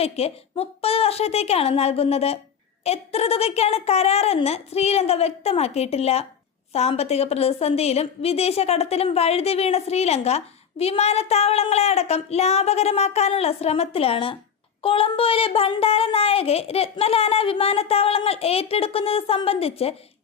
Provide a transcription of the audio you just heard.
30 വർഷത്തേക്കാണ് നൽകുന്നത്. എത്ര തുകയ്ക്കാണ് കരാറെന്ന് ശ്രീലങ്ക വ്യക്തമാക്കിയിട്ടില്ല. സാമ്പത്തിക പ്രതിസന്ധിയിലും വിദേശ കടത്തിലും വഴുതി വീണ ശ്രീലങ്ക വിമാനത്താവളങ്ങളെ അടക്കം ലാഭകരമാക്കാനുള്ള ശ്രമത്തിലാണ്. കൊളംബോയിലെ ഭണ്ഡാരനായകെ രത്മലാന വിമാനത്താവളങ്ങൾ ഏറ്റെടുക്കുന്നത് സംബന്ധിച്ച്